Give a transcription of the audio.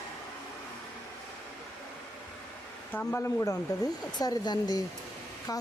తాంబాలం కూడా ఉంటుంది. ఒకసారి దాన్ని.